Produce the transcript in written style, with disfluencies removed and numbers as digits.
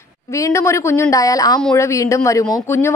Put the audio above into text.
വീണ്ടും ഒരു കുഞ്ഞുണ്ടായാൽ ആ മുഴ വീണ്ടും വരുമോ? കുഞ്ഞു